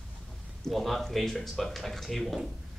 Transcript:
Well, not matrix, but like a table.